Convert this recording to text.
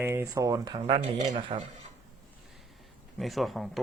โซนทางด้านนี้นะครับ ในส่วนของตัว